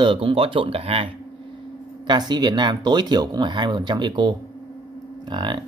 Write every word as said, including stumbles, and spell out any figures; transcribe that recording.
Giờ cũng có trộn cả hai. Ca sĩ Việt Nam tối thiểu cũng phải hai mươi phần trăm eco. Đấy.